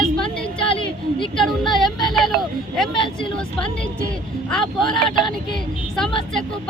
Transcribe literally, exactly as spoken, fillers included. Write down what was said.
స్పందించాలి. ఇక్కడ ఉన్న ఎమ్మెల్యేలు, ఎమ్మెల్సీలు స్పందించి ఆ పోరాటానికి, సమస్యకు.